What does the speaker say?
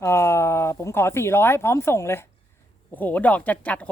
ผมขอ400พร้อมส่งเลย โอ้โห ดอกจัดจัด